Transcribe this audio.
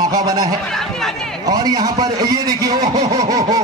मौका बना है और यहाँ पर ये देखिए, ओ हो।